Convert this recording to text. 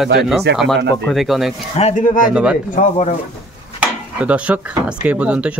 জন্য আমার পক্ষ থেকে অনেক ধন্যবাদ। তো দর্শক, আজকে এই পর্যন্ত।